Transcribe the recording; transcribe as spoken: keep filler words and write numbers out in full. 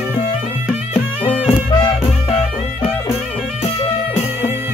(no speech)